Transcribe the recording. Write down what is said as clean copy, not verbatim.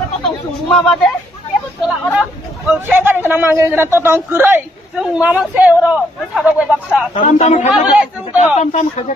Totong chwng buma bade kebo chwla oro sengani gwnang mangani gwnang totong kwrwi. Chwng mamang se oro bwsarok bai baksa. Tam tam khaijak. Tam tam khaijak.